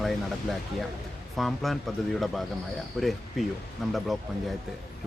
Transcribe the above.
നടപ്പിലാക്കിയ farm plan പദ്ധതിയുടെ ഭാഗമായ ഒരു FPO നമ്മുടെ ബ്ലോക്ക് പഞ്ചായത്ത്.